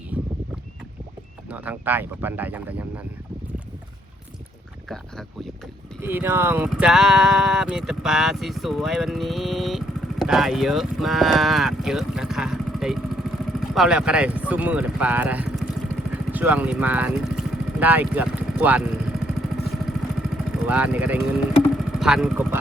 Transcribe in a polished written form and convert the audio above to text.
เนาะ ทางใต้บ่ปานใด ยามใดยามนั้น กะถ้ากูอยากถือ พี่น้องจ้า มีแต่ปลาสวยๆ วันนี้ ได้เยอะมาก เยอะนะคะ ได้ เว้าแล้วก็ได้ซุมื้อแหละปลานะ ช่วงนี้หมานได้เกือบทุกวัน เมื่อวานนี้ก็ได้เงิน 1,000 กว่าบ